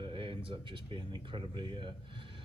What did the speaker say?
It ends up just being incredibly